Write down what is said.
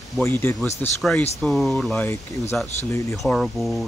What you did was disgraceful, like it was absolutely horrible.